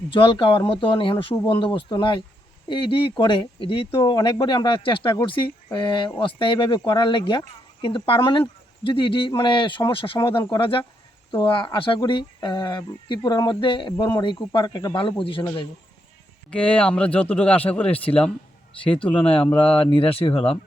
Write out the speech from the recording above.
জল খাওয়ার মতন এখানে সুবন্দোবস্ত নাই। এইটি করে, এটি তো অনেকবারই আমরা চেষ্টা করছি অস্থায়ীভাবে করার লেগিয়া, কিন্তু পার্মানেন্ট যদি এটি মানে সমস্যা সমাধান করা যায় তো আশা করি ত্রিপুরার মধ্যে বড়মুড়া ইকো পার্ক একটা ভালো পজিশনে যাইব। আমরা যতটুকু আশা করে এসেছিলাম সেই তুলনায় আমরা নিরাশই হলাম।